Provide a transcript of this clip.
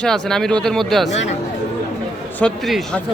আছেন, আমি রোদের মধ্যে আছি। 36।